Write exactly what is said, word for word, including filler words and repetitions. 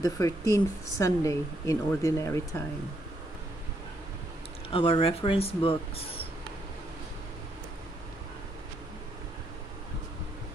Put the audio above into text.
The thirteenth Sunday in Ordinary Time. Our reference books.